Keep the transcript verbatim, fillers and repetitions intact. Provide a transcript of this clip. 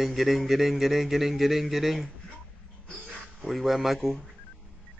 In, get in, get in, get in, get in, get in, get in. Where you at, Michael?